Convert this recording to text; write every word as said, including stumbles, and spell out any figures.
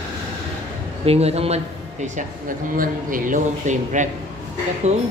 Vì người thông minh thì sao? Người thông minh thì luôn tìm ra các hướng.